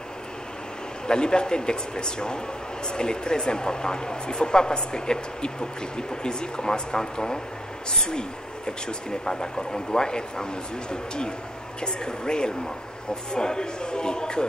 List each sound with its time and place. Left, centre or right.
1.0 s speech: left